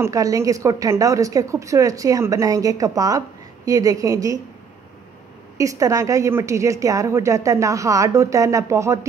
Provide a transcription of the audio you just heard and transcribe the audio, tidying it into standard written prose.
हम कर लेंगे इसको ठंडा और इसके खूबसूरत से हम बनाएंगे कबाब। ये देखें जी, इस तरह का ये मटेरियल तैयार हो जाता है, ना हार्ड होता है ना बहुत।